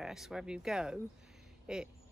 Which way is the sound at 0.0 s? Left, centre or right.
Centre.